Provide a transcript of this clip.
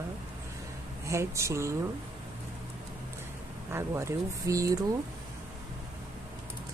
Retinho. Agora, eu viro.